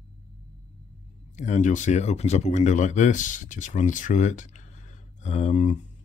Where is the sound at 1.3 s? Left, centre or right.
Left.